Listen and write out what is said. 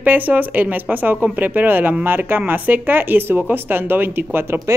Pesos. El mes pasado compré, pero de la marca Maseca, y estuvo costando 24 pesos.